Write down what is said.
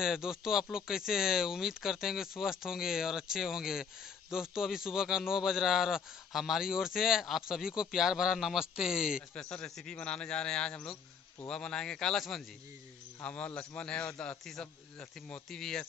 दोस्तों आप लोग कैसे हैं? उम्मीद करते हैं कि स्वस्थ होंगे और अच्छे होंगे। दोस्तों अभी सुबह का 9 बज रहा है और हमारी ओर से आप सभी को प्यार भरा नमस्ते। स्पेशल रेसिपी बनाने जा रहे हैं आज हम लोग, पोहा बनाएंगे। का लक्ष्मण जी? जी। हम और लक्ष्मण है और अथी सब अथी मोती भी है।